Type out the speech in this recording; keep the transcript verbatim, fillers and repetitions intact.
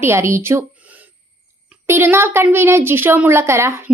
അറിയിച്ചു. തിരുനാൾ കൺവീനർ ജിഷോ മുള്ളക്കര.